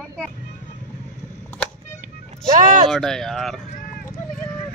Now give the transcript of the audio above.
Shot है यार।